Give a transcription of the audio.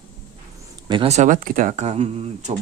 Baiklah sahabat, kita akan coba.